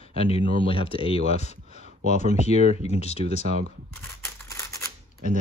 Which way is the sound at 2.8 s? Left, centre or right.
Left.